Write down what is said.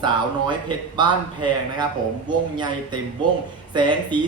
สาวน้อยเพชรบ้านแพงนะครับผมวงใหญ่เต็มวง แสงสี